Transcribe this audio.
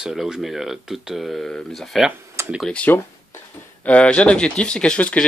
Là où je mets toutes mes affaires, les collections. J'ai un objectif, c'est quelque chose que j'ai